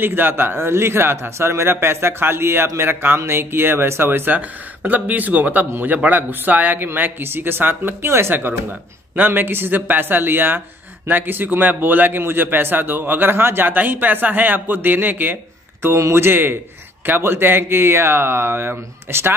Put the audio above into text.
लिख रहा था, सर मेरा पैसा खा लिए आप, मेरा काम नहीं किए, वैसा वैसा, मतलब 20 गो। मतलब मुझे बड़ा गुस्सा आया कि मैं किसी के साथ में क्यों ऐसा करूँगा ना। मैं किसी से पैसा लिया ना किसी को मैं बोला कि मुझे पैसा दो। अगर हाँ ज़्यादा ही पैसा है आपको देने के तो मुझे क्या बोलते हैं कि स्टार।